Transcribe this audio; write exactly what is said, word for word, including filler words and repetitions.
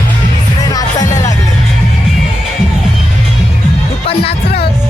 इकडे नाचायला लागले. तू पण नाच र.